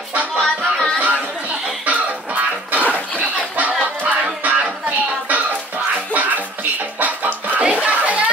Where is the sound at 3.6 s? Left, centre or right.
Right.